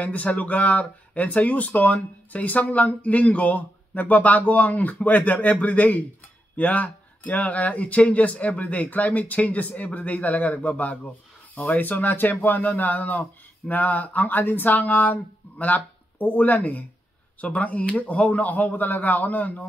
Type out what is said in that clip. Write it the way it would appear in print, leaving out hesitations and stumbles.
Depende sa lugar. And sa Houston, sa isang linggo, nagbabago ang weather every day. Yeah, kaya it changes every day. Climate changes every day talaga, nagbabago. Okay, so na-tiyempo na ang alinsangan, uulan eh. Sobrang init, uhaw na uhaw talaga ako noon, no?